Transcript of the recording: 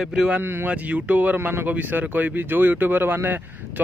Everyone, ମୁଁ ଆଜି ୟୁଟ୍ୟୁବର ମାନଙ୍କ ବିଷୟରେ କହିବି, ଯେଉଁ ୟୁଟ୍ୟୁବର ମାନେ।